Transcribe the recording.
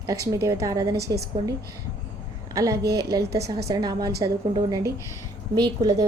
లక్ష్మీదేవత ఆరాధన చేసుకోండి. అలాగే లలిత సహస్రనామాలు చదువుకుంటూ ఉండండి. మీ కులదేవత.